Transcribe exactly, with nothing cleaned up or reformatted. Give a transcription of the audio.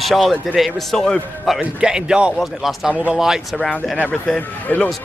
Charlotte did it. It was sort of, oh, it was getting dark, wasn't it, last time? All the lights around it and everything. It looks